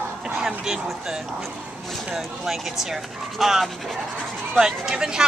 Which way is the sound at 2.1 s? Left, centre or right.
Centre.